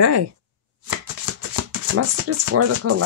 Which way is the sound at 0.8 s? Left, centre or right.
Right.